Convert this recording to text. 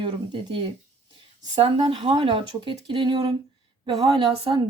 Dediği, senden hala çok etkileniyorum ve hala sen.